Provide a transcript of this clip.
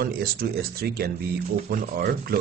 S2, S3 can be open or closed.